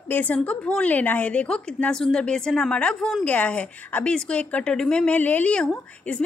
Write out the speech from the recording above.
बेसन को भून लेना है। देखो कितना सुंदर बेसन हमारा भून गया है। अभी इसको एक कटोरी में मैं ले लिए हूँ। इसमें।